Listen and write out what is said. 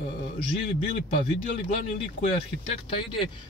Živi bili pa vidjeli, glavni lik koji je arhitekta ide.